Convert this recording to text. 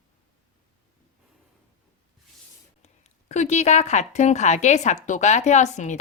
크기가 같은 각의 작도가 되었습니다.